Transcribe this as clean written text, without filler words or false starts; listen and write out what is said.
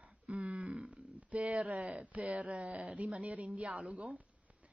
Per rimanere in dialogo.